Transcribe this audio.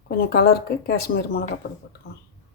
கொஞ்சம் கலருக்கு காஷ்மீர் மிளகா பொடி போட்டுக்கலாம்.